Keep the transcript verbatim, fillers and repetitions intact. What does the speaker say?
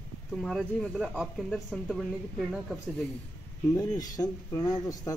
तो महाराज जी, मतलब आपके अंदर संत बनने की प्रेरणा कब से जगी? मेरी संत प्रेरणा तो।